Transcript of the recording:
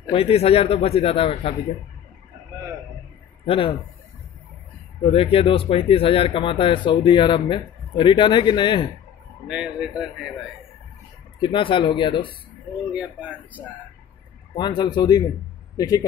35,000 तो बच जाता होगा खा पी के, है ना। तो देखिए दोस्त, 35,000 कमाता है सऊदी अरब में। रिटर्न है कि नए हैं? नहीं, रिटर्न है भाई। कितना साल हो गया दोस्त? हो गया 5 साल। 5 साल सऊदी में एक ही।